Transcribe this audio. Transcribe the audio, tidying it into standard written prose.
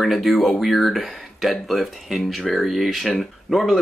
We're gonna do a weird deadlift hinge variation. Normally